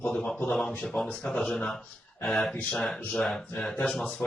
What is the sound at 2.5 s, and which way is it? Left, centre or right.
Speech, left.